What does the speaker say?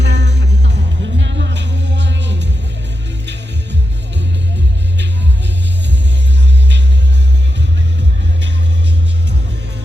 ค่ะพี่ต่อแล้วน่ารักด้วย